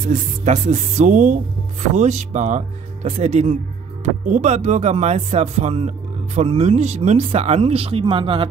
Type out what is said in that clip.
Das ist so furchtbar, dass er den Oberbürgermeister von Münster angeschrieben hat und hat.